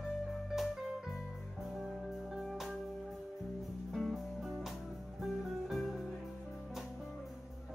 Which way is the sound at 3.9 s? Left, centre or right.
Centre.